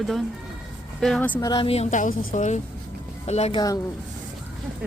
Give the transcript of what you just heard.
Doon. Pero mas marami yung tao sa Seoul. Talagang.